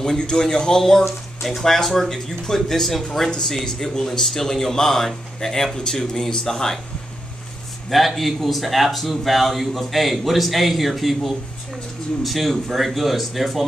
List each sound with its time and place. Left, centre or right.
0.0 s speech: centre
1.0 s speech: centre
1.6 s speech: centre
3.3 s speech: centre
7.9 s a man's voice: centre